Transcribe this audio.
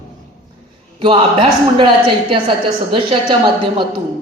किंवा अभ्यास मंडळाच्या इतिहासाच्या सदस्याच्या माध्यमातून.